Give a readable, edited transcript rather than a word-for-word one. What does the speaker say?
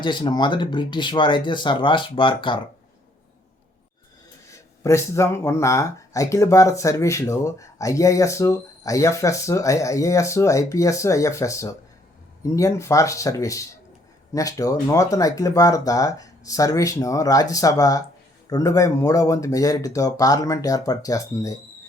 చేసిన మొదటి బ్రిటిష్ వారైతే సర్ రాస్ బార్కర్. ప్రస్తుతం ఉన్న అఖిల భారత్ సర్వీసులు IAS, IFS, IAS, IPS, IFS, Indian Forest Service. Next నూతన అఖిల భారత సర్వీస్ను రాజ్యసభ 2/3 వంతు మెజారిటీతో పార్లమెంట్ ఏర్పాటు చేస్తుంది.